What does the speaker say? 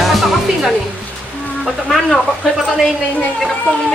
Kotok kopi lah ni. Kotok mano? Kok เคย kotokในกระปุกนี่ไหม?